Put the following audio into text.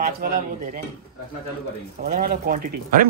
5 वाला वो दे रहे हैं, रखना चालू करेंगे, समझ रहे हैं मतलब क्वांटिटी। अरे।